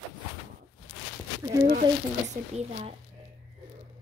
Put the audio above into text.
I can really play Supposed to be that.